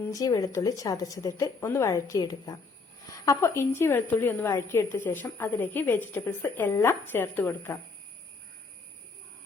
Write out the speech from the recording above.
ഇഞ്ചി വെളുത്തുള്ളി ചതച്ചതിട്ട് ഒന്ന് വഴറ്റിയെടുക്കാം. അപ്പോൾ ഇഞ്ചി വെളുത്തുള്ളി ഒന്ന് വഴറ്റിയെടുത്ത ശേഷം അതിലേക്ക് വെജിറ്റബിൾസ് എല്ലാം ചേർത്ത് കൊടുക്കാം.